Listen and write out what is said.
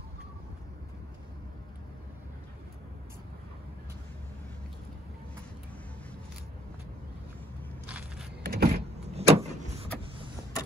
(no speech)